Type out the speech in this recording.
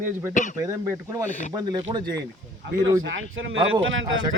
పెట్టి ఒక పేదం పెట్టుకుని వాళ్ళకి ఇబ్బంది లేకుండా చేయండి మీరు. బాబు.